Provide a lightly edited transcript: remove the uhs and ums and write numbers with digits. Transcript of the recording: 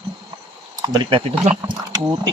Balik natin ito. Putik.